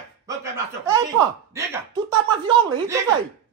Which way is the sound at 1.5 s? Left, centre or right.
Centre.